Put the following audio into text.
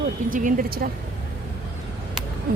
ஒரு பிஞ்சு வீந்துடுச்சுடா.